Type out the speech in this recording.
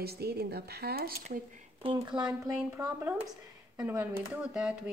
Did in the past with inclined plane problems, and when we do that, we